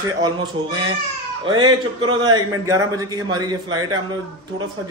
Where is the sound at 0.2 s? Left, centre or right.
Centre.